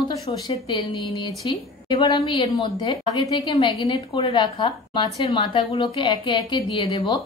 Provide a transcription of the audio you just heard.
মতো সর্ষের তেল নিয়ে নিয়েছি। এবার আমি এর মধ্যে আগে থেকে ম্যারিনেট করে রাখা মাছের মাথাগুলোকে একে একে দিয়ে দেব।